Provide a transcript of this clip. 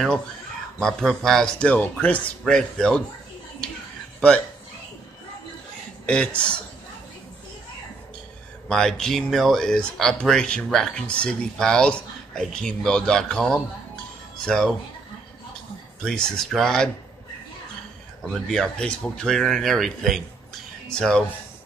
My profile is still Chris Redfield, but it's my Gmail is operationraccooncityfiles@gmail.com. So please subscribe. I'm gonna be on Facebook, Twitter, and everything. So.